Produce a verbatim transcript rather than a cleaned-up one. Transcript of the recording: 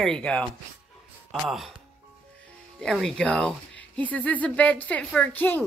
There you go. Oh, there we go. He says, this is a bed fit for a king.